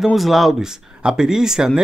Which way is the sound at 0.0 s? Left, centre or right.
Centre.